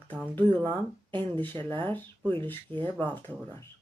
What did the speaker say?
Duyulan endişeler bu ilişkiye balta vurar.